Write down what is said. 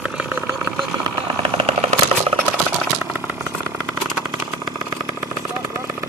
Start rubbing.